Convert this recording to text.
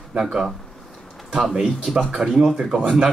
なんかため息ばっかりのってこう。